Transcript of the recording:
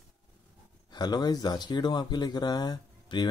Hello guys, आज की video में आपके लेकर आया है।